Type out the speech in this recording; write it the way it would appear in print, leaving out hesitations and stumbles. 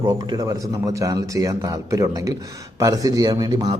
പ്രോപ്പർട്ടിയുടെ പരസ്യം നമ്മുടെ ചാനൽ ചെയ്യാൻ താല്പര്യമുണ്ടെങ്കിൽ പരസ്യം ചെയ്യാൻ വേണ്ടി മാത്രം.